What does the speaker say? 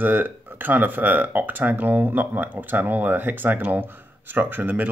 A kind of octagonal, not like octagonal, hexagonal structure in the middle.